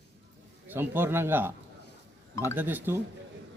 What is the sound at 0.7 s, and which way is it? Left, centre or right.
Speech, centre.